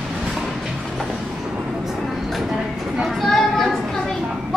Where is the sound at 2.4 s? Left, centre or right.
Centre.